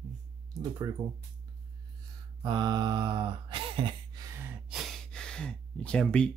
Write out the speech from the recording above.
Look pretty cool. You can't beat.